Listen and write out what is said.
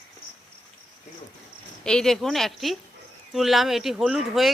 এই দেখুন একটি তুললাম, এটি হলুদ হয়ে।